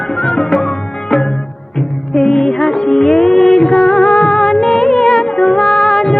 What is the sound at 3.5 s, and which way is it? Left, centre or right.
Music of bollywood, left.